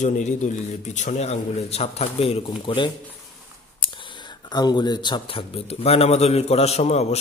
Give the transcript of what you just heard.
জনেরই দলিলের পিছনে আঙ্গুলের ছাপ থাকবে, এরকম করে আঙ্গুলের ছাপ থাকবে। তো বায়নামা দলিল করার সময় অবশ্যই।